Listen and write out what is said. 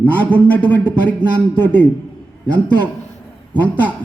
నాకున్నటువంటి పరిజ్ఞానంతో ఎంతో కొంత.